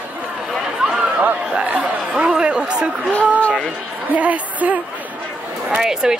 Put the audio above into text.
But, oh, it looks so cool. Excited? Yes. All right, so we